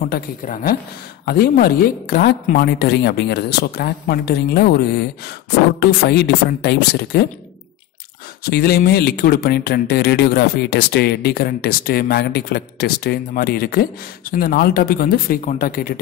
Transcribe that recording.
கேட்குறாங்க. அதே மாதிரியே கிராக் மானிட்டரிங் அப்படிங்கிறது. ஸோ கிராக் மானிட்டரிங்கில் ஒரு 4 to 5 different types இருக்குது. ஸோ இதுலேயுமே liquid penetrant, radiography test, eddy current test, magnetic flux test இந்த மாதிரி இருக்குது. ஸோ இந்த 4 டாபிக் வந்து ஃப்ரீக்வெண்ட்டாக கேட்டுகிட்டே.